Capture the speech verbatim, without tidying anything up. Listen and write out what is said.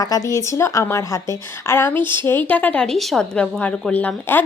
টাকা দিয়েছিল আমার হাতে, আর আমি সেই টাকাটারই সদ্ব্যবহার করলাম। এক।